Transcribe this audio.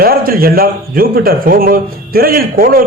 நேரத்தில் எல்லாம் ஜூபிட்டர் சோமு, திரையில் கோலோ.